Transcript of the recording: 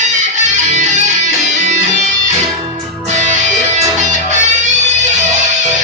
(no speech)